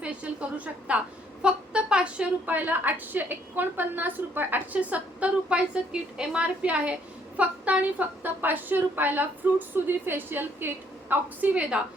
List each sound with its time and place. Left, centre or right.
0.0 s a woman's voice: centre